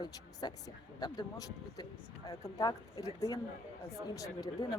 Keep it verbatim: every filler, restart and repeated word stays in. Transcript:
Сексі, там, де може бути е, контакт рідин з іншими рідинами.